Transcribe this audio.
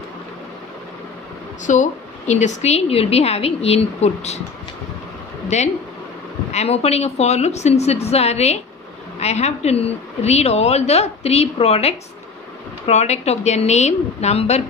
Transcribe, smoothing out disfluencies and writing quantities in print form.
So in the screen you will be having input. Then I am opening a for loop. Since it is an array, I have to read all the three products, product of their name, number,